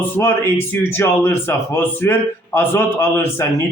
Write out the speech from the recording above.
Fosfor eksi 3'ü alırsa fosfor, azot alırsa.